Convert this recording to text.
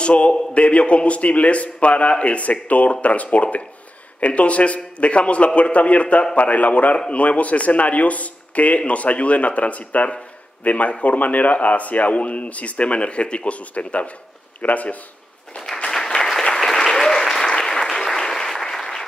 Uso de biocombustibles para el sector transporte. Entonces, dejamos la puerta abierta para elaborar nuevos escenarios que nos ayuden a transitar de mejor manera hacia un sistema energético sustentable. Gracias.